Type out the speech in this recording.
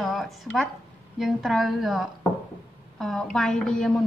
ស្វិតយើងត្រូវវាយវាមុន។